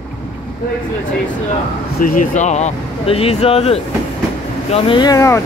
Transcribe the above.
4742。4742啊，4742是小明线上。